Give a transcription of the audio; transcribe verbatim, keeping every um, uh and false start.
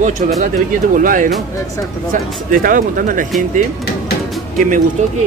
Ocho, ¿verdad? Te vi tu Volvae, ¿no? Exacto. O sea, le estaba contando a la gente que me gustó que